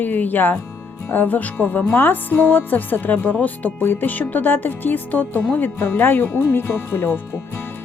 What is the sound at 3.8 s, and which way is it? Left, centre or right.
Speech, left.